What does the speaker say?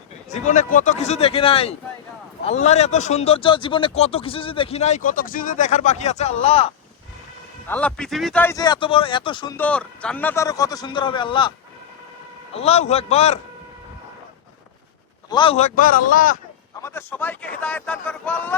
জীবনে কত কিছু দেখি নাই, আল্লাহর এত সৌন্দর্য, জীবনে কত কিছু যে দেখি নাই, কত কিছু যে দেখার বাকি আছে। আল্লাহ আল্লাহ, পৃথিবীটাই যে এত বড় এত সুন্দর, জান্নাত আরো কত সুন্দর হবে। আল্লাহ, আল্লাহু আকবার, আল্লাহু আকবার। আল্লাহ আমাদের সবাইকে হেদায়েত দান করুক আল্লাহ।